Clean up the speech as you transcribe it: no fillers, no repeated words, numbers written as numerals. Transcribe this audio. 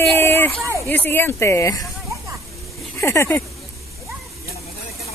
Y siguiente.